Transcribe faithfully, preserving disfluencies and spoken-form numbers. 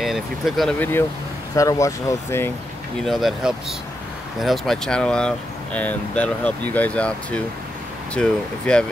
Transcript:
And if you click on a video, try to watch the whole thing. You know, that helps. That helps my channel out, and that'll help you guys out too. To if you have